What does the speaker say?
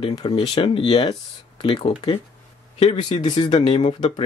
Information. Yes, click OK. Here we see this is the name of the